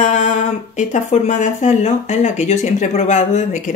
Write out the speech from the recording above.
Esta forma de hacerlo es la que yo siempre he probado desde que